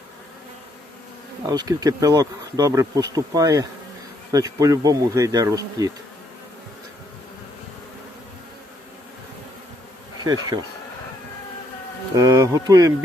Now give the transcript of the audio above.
А оскільки пилок добре поступає, значить, по-любому вже йде розплід. Ще що. Готуємо.